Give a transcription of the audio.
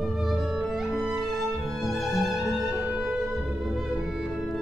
(no speech)